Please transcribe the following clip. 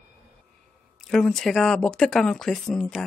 여러분, 제가 먹태깡을 구했습니다.